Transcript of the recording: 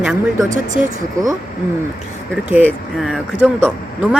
약물도 처치해주고 이렇게 그 정도.